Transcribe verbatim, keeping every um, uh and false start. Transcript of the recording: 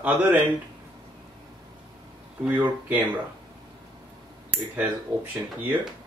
Other end to your camera. So it has option here.